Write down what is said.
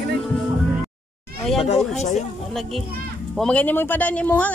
O yan, buhay sa lagi. Wa magani mo ipadaan mo ha.